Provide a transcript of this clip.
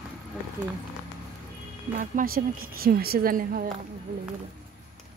আর কি, মাঘ মাসে নাকি কী মাসে জানে হয়, আমি ভুলে গেলাম।